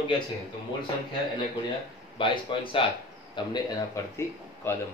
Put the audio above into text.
કે છે, તો મોલ સંખ્યા એને ગુણ્યા 22.7, તમને એના પરથી કદ.